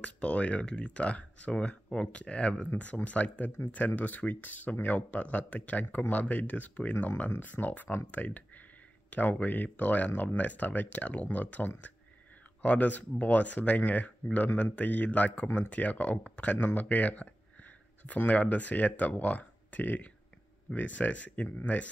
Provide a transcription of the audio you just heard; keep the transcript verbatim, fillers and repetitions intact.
Bör ju lite så, och även som sagt ett Nintendo Switch som jag hoppas att det kan komma videos på inom en snar framtid. Kanske i början av nästa vecka eller något sånt. Ha det så bra så länge. Glöm inte gilla, kommentera och prenumerera. Så får ni ha det så jättebra till vi ses i nästa.